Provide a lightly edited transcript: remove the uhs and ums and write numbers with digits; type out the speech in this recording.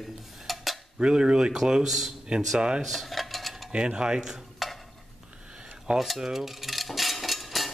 Really, really close in size and height. Also,